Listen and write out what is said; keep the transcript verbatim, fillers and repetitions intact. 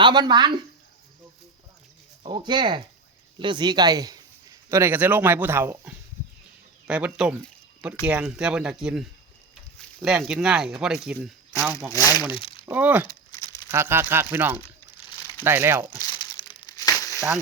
เอามันมัน โอเค ฤาษีไก่ ตัวนี้ก็จะลงมาให้ผู้เฒ่า ไปเพิ่นต้มเพิ่นแกงเพื่อเพิ่นอยากกิน แรงกินง่ายก็พอได้กิน เอาบักหอยหมดนี่โอ้ย คักคักคักพี่น้อง ได้แล้ว